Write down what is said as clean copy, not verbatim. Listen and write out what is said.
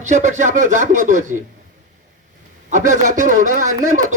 पक्षापेक्षा आपल्याला जात महत्वाची, आपल्या जातीवर होणारा अन्याय महत्वाचा.